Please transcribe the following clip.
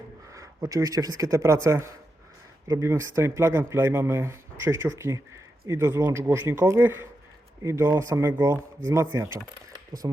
Oczywiście wszystkie te prace robimy w systemie plug and play. Mamy przejściówki i do złącz głośnikowych, i do samego wzmacniacza. To są